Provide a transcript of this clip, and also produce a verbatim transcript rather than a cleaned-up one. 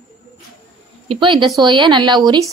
இப்போ இந்த சோயா நல்லா ஊறி.